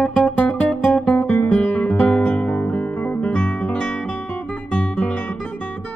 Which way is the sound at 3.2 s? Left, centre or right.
Left.